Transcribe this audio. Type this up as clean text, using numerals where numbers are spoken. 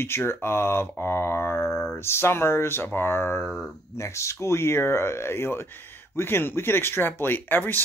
Future of our summers, of our next school year. We can extrapolate every